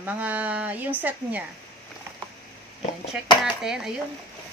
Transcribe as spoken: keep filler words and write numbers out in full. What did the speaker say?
Mga, yung set niya. Ayan, check natin. Ayun.